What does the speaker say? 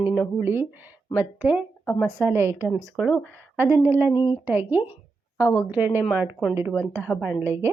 ಹುಳಿ ಮತ್ತು ಮಸಾಲೆ ಐಟಮ್ಸ್ಗಳು ಅದನ್ನೆಲ್ಲ ನೀಟಾಗಿ ಆ ಒಗ್ಗರಣೆ ಮಾಡಿಕೊಂಡಿರುವಂತಹ ಬಾಣಲೆಗೆ.